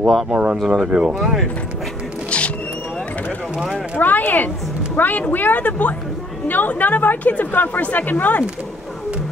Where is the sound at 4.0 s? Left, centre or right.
Left.